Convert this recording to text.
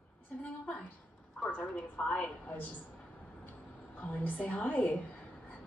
Is everything all right? Of course, everything's fine. I was just calling to say hi.